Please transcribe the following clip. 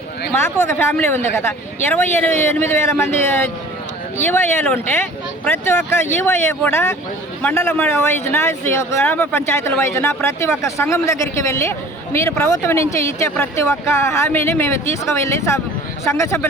మాకు ఒక ఫ్యామిలీ ఉంది కదా. 28,000 మంది ఈఓఏలు ఉంటే ప్రతి ఒక్క ఈఓఏ కూడా మండలం వైజ్న, గ్రామ పంచాయతీల వైజ్న ప్రతి ఒక్క సంఘం దగ్గరికి వెళ్ళి మీరు ప్రభుత్వం నుంచి ఇచ్చే ప్రతి ఒక్క హామీని మేము తీసుకువెళ్ళి సంఘ సభ్యుల.